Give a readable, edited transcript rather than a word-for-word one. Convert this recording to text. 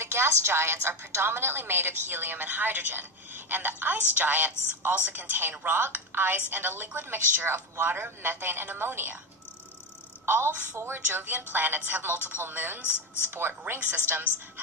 The gas giants are predominantly made of helium and hydrogen, and the ice giants also contain rock, ice, and a liquid mixture of water, methane, and ammonia. All four Jovian planets have multiple moons, sport ring systems,